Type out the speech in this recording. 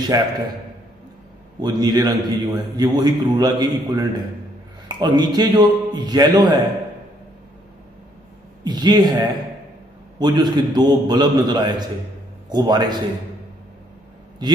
Shaft है, वो नीले रंग की जो है, ये वही क्रूरा की इक्विवेलेंट है। और नीचे जो येलो है ये है वो जो उसके दो बल्ब नजर आए थे गुब्बारे से। ये।